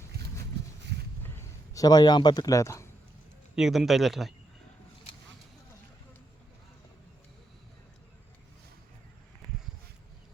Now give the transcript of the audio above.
शबा, आंबा पिकला आहे आता, एकदम तयार झालेला आहे.